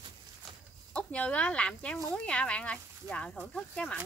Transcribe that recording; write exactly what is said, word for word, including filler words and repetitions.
Út Như á, làm chén muối nha các bạn ơi. Giờ thưởng thức trái mận.